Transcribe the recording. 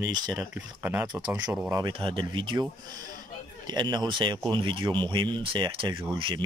الاشتراك في القناة وتنشروا رابط هذا الفيديو لأنه سيكون فيديو مهم سيحتاجه الجميع.